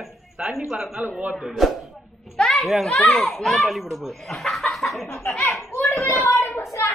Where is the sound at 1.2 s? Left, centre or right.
Centre.